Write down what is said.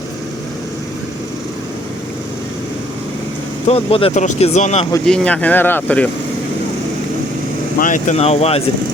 Тут буде трошки зона гудіння генераторів. Майте на увазі.